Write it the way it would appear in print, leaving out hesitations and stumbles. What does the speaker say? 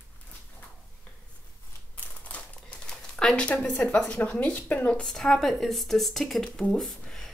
Ein Stempelset, was ich noch nicht benutzt habe, ist das Ticket Booth.